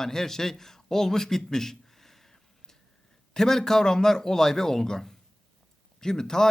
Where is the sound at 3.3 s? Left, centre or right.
Centre.